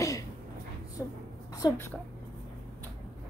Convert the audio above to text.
Subscribe.